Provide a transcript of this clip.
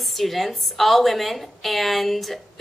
Students, all women, and